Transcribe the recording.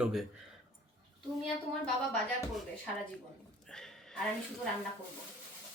হবে। তুমি আর তোমার বাবা বাজার করবে সারা জীবন, আর আমি শুধু রান্না করব।